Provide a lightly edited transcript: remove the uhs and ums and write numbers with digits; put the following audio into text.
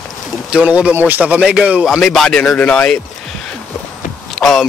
Doing a little bit more stuff. I may buy dinner tonight.